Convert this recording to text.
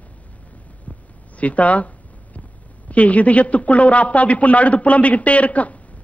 சீதா, என் இதயத்துக்குள்ள ஒரு அப்பாவி பொண்ணு அழுது புலம்பிக்கிட்டே இருக்கா.